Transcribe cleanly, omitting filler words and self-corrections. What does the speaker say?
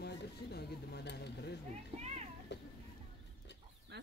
ما درشي ده قد ما دانا دريش بو.